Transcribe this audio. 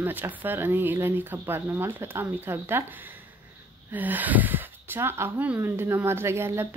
መጨፈር ለእኔ ከባድ ነው ማለት በጣም ይከብዳል። ብቻ አሁን ምንድነው ማድረግ ያለብን?